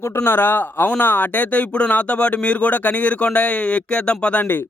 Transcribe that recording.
అనుకుంటున్నారా? అవునా? అటైతే ఇప్పుడు నాతో పాటు మీరు కూడా కనిగిరి కొండ ఎక్కేద్దాం పదండి.